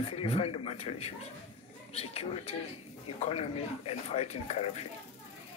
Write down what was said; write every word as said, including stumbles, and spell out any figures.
Three fundamental issues: security, economy, and fighting corruption.